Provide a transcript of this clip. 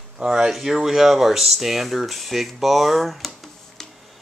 Alright, here we have our standard fig bar.